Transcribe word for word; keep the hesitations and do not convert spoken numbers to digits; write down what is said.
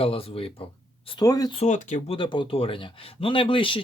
Хагалаз випав. сто відсотків буде повторення. Ну, найближчий.